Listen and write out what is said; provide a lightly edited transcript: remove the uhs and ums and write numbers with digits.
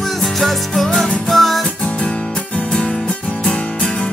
Was just for fun.